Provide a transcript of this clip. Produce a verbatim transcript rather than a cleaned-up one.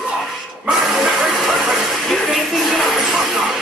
Magnetic Serpent! Defense.